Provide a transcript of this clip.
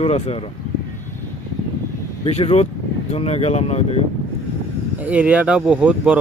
দূর আছে আরো। বেশি রোদ জন্য গেলাম না ওইদিকে। এরিয়াটাও বহুত বড়।